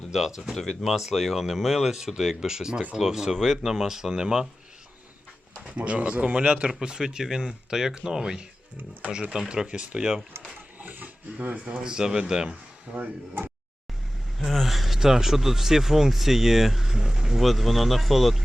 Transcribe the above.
Да, тобто від масла його не мили, всюди, якби щось текло, Масла нема. Все видно, масла нема. Ну, Можна акумулятор, по суті, він та як новий. Може, там трохи стояв. Дивись, давай. Заведемо. Давай. Так, що тут всі функції, от воно на холод.